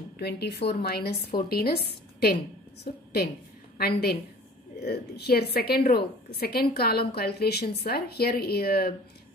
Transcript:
24 minus 14 is 10. So 10. And then here second row, second column calculations are here.